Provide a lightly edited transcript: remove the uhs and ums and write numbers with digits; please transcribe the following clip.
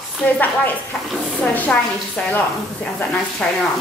So is that why it's kept so shiny for so long? Because it has that nice toner on?